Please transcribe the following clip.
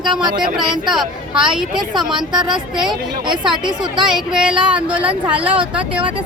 मातेपर्यंत हा इथे समांतर रस्ते साठी सुद्धा एक वेळेला आंदोलन झालं होतं, तेव्हा ते.